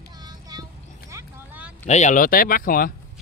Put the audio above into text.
Để giờ lựa tép bắt không hả?